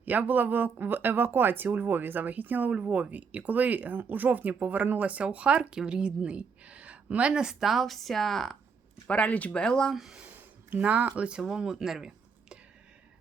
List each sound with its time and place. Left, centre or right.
0.0 s speech: right
7.6 s speech: centre
9.0 s speech: left
9.9 s speech: centre
10.7 s speech: right; by 12.5 s centre